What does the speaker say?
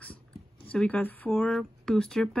So we got 4 booster packs.